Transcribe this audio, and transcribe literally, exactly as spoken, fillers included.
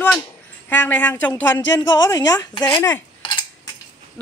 Luôn. Hàng này hàng trồng thuần trên gỗ rồi nhá, dễ này.